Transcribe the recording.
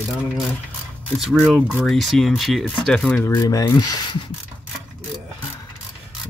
Done anyway. It's real greasy and shit. It's definitely the rear main. Yeah.